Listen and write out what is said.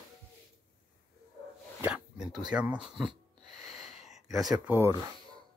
Ya, me entusiasmo. Gracias por